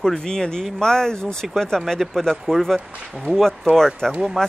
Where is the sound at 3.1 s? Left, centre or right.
Centre.